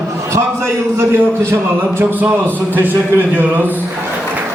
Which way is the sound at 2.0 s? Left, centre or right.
Right.